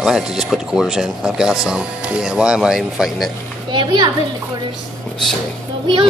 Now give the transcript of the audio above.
I might have to just put the quarters in. I've got some. Yeah, why am I even fighting it? Yeah, we got put in the quarters. Let's see. But we